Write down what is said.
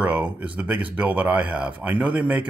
is the biggest bill that I have. I know they make